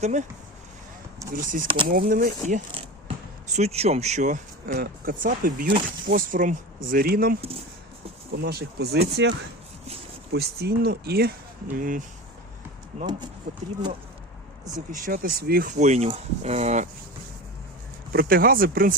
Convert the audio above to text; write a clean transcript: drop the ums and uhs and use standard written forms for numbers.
З російськомовними. І суть в чому, що кацапи б'ють фосфором, заріном по наших позиціях постійно, і нам потрібно захищати своїх воїнів. Протигази, в принципі,